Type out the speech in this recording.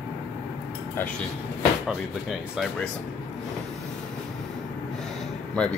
Actually, probably looking at you sideways. Might be.